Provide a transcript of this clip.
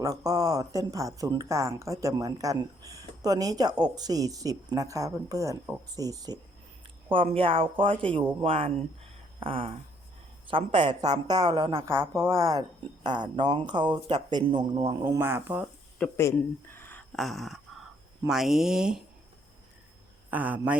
แล้วก็เส้นผ่าศูนย์กลางก็จะเหมือนกัน ตัวนี้จะอก 40 นะคะเพื่อนๆ อก 40 ความยาวก็จะอยู่ประมาณ38 39 แล้วนะคะ เพราะว่า น้องเขาจะเป็นหน่วงๆลงมา เพราะจะเป็น ไหม